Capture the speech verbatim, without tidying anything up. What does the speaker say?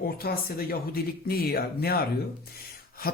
Orta Asya'da Yahudilik ne, ne arıyor?